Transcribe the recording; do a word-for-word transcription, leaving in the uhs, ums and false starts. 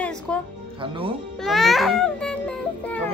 इसको। खानू।